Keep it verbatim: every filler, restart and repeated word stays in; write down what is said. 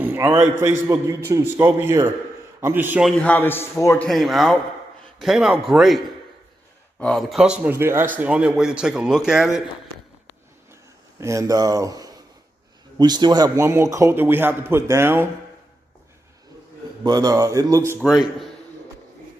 All right, Facebook, YouTube, Scobie here. I'm just showing you how this floor came out. Came out great. Uh, the customers, they're actually on their way to take a look at it. And uh, we still have one more coat that we have to put down. But uh, it looks great.